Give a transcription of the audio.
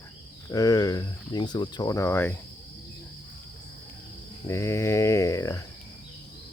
เออ ยิงสูตรโชว์หน่อย นี่นะ